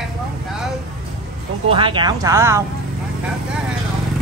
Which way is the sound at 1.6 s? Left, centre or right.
Centre.